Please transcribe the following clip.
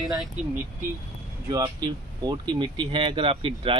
लेना है कि मिट्टी जो आपकी पॉट की मिट्टी है, अगर आपकी ड्राई।